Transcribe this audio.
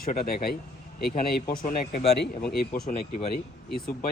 দৃশ্যটা দেখাই। এখানে এই পোষণে একটি বাড়ি এবং এই পোষণে একটি বাড়ি। ইউসুফ ভাই।